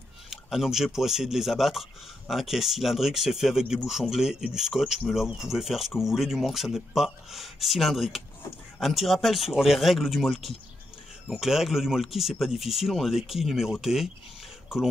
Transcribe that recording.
Un objet pour essayer de les abattre, hein, qui est cylindrique, c'est fait avec des bouchons de lait et du scotch, mais là vous pouvez faire ce que vous voulez, du moins que ça n'est pas cylindrique. Un petit rappel sur les règles du Mölkky. Donc les règles du Mölkky, c'est pas difficile, on a des quilles numérotées que l'on